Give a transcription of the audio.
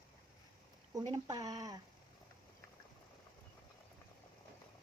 ปรุงด้วยน้ำปลา